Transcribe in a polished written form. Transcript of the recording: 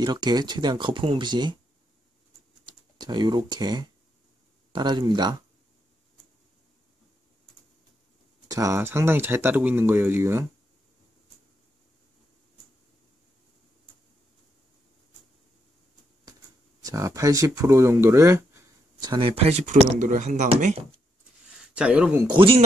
이렇게 최대한 거품 없이, 자, 요렇게 따라줍니다. 자, 상당히 잘 따르고 있는 거예요, 지금. 자, 80% 정도를, 잔에 80% 정도를 한 다음에, 자, 여러분, 고직